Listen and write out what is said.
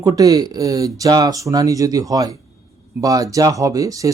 কোর্টে যা শুনানি যদি হয় বা যা হবে সে।